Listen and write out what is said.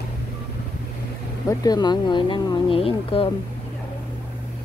Bữa trưa mọi người đang ngồi nghỉ ăn cơm.